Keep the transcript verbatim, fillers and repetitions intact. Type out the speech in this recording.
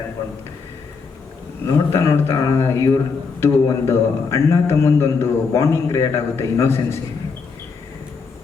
ಅಂದ್ಕೊಂಡು ನೋಡ್ತಾ ನೋಡ್ತಾ ಇವ್ರದ್ದು ಒಂದು ಅಣ್ಣ ತಮ್ಮಂದೊಂದು ಬಾಂಡಿಂಗ್ ಕ್ರಿಯೇಟ್ ಆಗುತ್ತೆ, ಇನ್ನೋಸೆನ್ಸಿ.